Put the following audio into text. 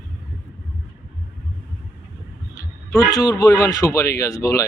প্রচুর পরিমাণ সুপারি গাছ ভোলায়।